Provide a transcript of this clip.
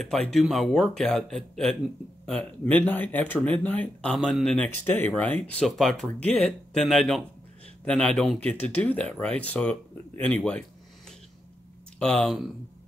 If I do my workout at midnight, after midnight, I'm on the next day, right? So if I forget, then I don't get to do that, right? So anyway,